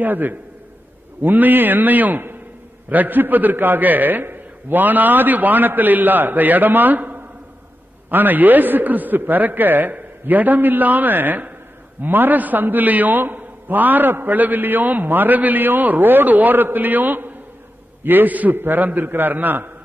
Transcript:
முடியாது. உன்னையும் என்னையும் ரட்சிப்பதற்காக வானாதி வானத்தில் இல்லாத இடமா? ஆனா இயேசு கிறிஸ்து பிறக்க இடம் இல்லாம மர சந்திலையும் பாறை பிளவிலையும் மரவிலையும் ரோடு ஓரத்திலையும் இயேசு பிறந்திருக்கிறார்னா.